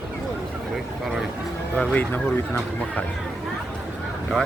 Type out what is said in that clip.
Три, второй. Давай вийдь на гору і ти нам помахай. Давай.